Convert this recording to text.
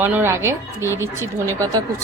নামানোর আগে দিয়ে দিচ্ছি ধনেপাতা কুচি।